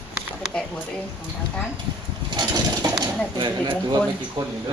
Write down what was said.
เอาไปแปะหัวตัวเองสองสามครั้ง นั่นแหละเป็นสิริมงคล ไม่กี่คนเองเด้อ